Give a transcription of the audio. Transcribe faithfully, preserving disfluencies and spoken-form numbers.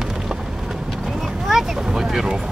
Не хватит? Блокировка.